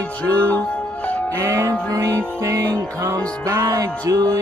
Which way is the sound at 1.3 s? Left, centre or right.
Right.